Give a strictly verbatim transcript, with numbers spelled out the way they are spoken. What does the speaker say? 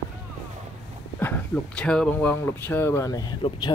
លុបឈើបងបងលុបឈើបាទនេះលុបឈើ។